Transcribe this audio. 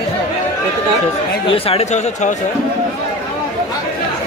କେତେ ଟଙ୍କା? ଇଏ 650, 600।